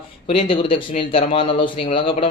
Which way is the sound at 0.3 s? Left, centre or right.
Left.